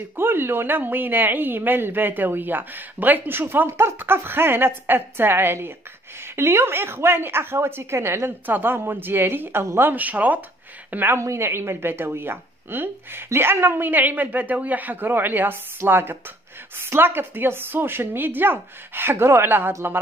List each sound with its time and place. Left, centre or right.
0.1 s a woman's voice: right
11.1 s speech: right